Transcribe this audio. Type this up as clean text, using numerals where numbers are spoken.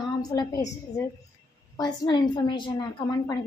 ஹார்ம்ஃபுல்லாக பேசுகிறது, பர்சனல் இன்ஃபர்மேஷனை கமெண்ட் பண்ணி.